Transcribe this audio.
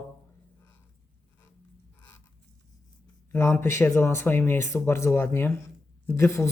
Lampy siedzą na swoim miejscu bardzo ładnie.